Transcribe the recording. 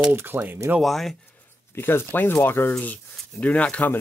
Bold claim. You know why? Because Planeswalkers do not come in